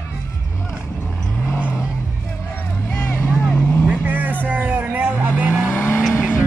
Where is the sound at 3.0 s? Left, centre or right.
Left.